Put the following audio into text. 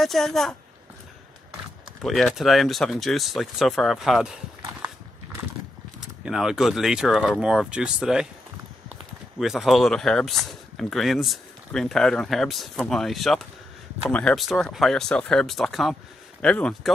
But yeah, today I'm just having juice. Like so far I've had, you know, a good litre or more of juice today with a whole lot of herbs and greens, green powder and herbs from my shop, from my herb store, higherselfherbs.com. Everyone, go